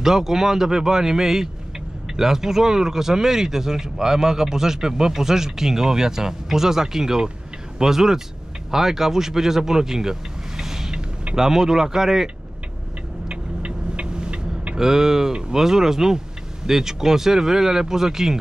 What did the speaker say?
Dau comandă pe banii mei. Le-am spus oamenilor că se merită, să nu știu. Hai, mă, că pusă și pe, bă, pusă și chingă, bă, viața mea. Pusă asta chingă, bă. Văzurăți? Hai că a avut și pe ce să pună chingă. La modul la care văzurăți, nu? Deci conservele alea le pusă chingă.